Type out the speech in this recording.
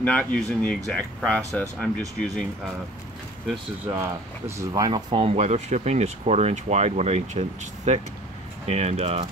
Not using the exact process. I'm just using this is vinyl foam weatherstripping. It's 1/4 inch wide, 1/8 inch thick, and